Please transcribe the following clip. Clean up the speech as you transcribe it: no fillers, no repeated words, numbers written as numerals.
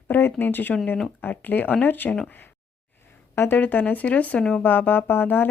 ప్రయత్నించుచుండెను. అట్లే ఒనర్చెను. అతడు తన శిరస్సును బాబా పాదాల.